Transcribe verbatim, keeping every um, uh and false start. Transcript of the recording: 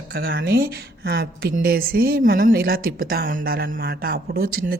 చక్కగాని పిండేసి మనం ఇలా తిప్పుతూ ఉండాలన్నమాట. అప్పుడు చిన్న.